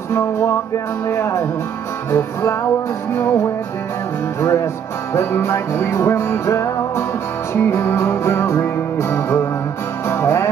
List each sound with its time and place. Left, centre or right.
0.1 s music: left